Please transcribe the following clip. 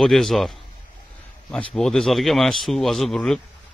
Bog'dezor. Mana shu Bog'dezorga mana shu suv hozir burilib.